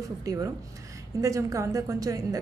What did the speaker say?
250 வரும். இந்த ஜும்கா வந்து கொஞ்சம் இந்த